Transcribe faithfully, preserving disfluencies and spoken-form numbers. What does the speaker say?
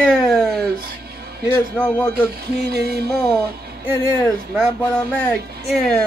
Is he is no longer king anymore. It is Mad Brother Meg.